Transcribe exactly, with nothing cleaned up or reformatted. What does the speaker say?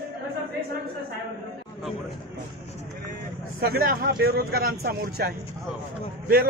सगळ्या हा बेरोजगारांचा मोर्चा आहे. बेरो.